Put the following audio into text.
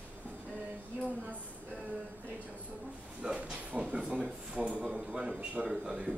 Є у нас третя особа. Да, представник фонду гарантування Башар Віталій.